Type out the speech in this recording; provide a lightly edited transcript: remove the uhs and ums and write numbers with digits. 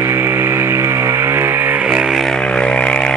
(no speech)